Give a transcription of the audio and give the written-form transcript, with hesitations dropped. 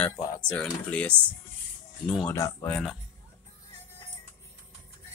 Park certain place. Know that go, you know.